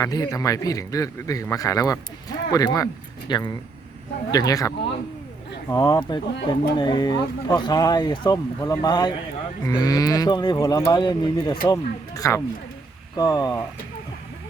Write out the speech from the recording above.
ที่ทำไมพี่ถึงเลือกถึงมาขายแล้วว่าพูดถึงว่าอย่างเงี้ยครับ อ๋อไปเป็นในพ่อค้าไอ้ส้มผลไม้ อืม ช่วงนี้ผลไม้ไม่มีมีแต่ส้ม ครับ ส้มก็